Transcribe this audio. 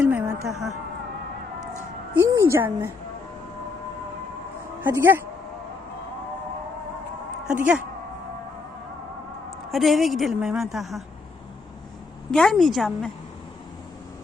Mehmet Taha. İnmeyecek mi? Hadi gel. Hadi gel. Hadi eve gidelim Mehmet Taha. Gelmeyeceğim mi?